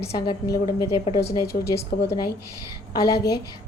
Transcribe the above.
సంఘటనలు కూడా మీరు రేపటి రోజునే చోటు చేసుకోబోతున్నాయి. అలాగే.